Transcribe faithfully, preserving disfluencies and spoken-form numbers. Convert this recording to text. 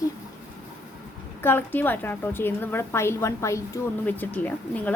കളക്റ്റീവായിട്ടാണ് കേട്ടോ ചെയ്യുന്നത്. ഇവിടെ pile one, pile to ഒന്നും വെച്ചിട്ടില്ല. നിങ്ങൾ.